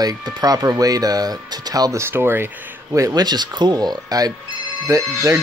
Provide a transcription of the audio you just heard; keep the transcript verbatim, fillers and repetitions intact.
Like the proper way to, to tell the story, which is cool. I they're.